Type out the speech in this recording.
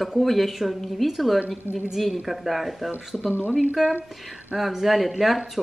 Такого я еще не видела нигде никогда. Это что-то новенькое. Взяли для Артема.